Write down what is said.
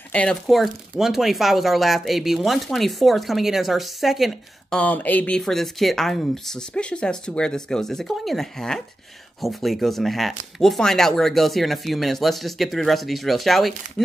And of course, 125 was our last AB. 124 is coming in as our second AB for this kit. I'm suspicious as to where this goes. Is it going in the hat? Hopefully it goes in the hat. We'll find out where it goes here in a few minutes. Let's just get through the rest of these drills, shall we?